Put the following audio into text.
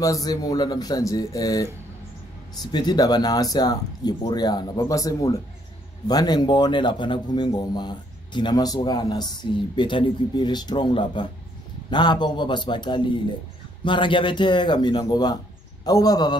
Masemula namhlanje siphethe indaba nasiya yeporiyana. Baba Masemula, vane ngibone lapha nakuphuma ingoma, thina masokana sibethana ikwipiri strong lapha. Napha ubaba sibaqalile. Mara ngiyabetheka mina ngoba abobaba.